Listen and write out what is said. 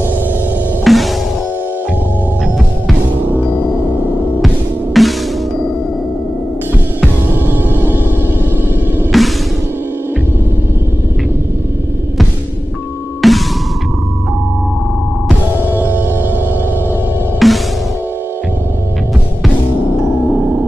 (no speech)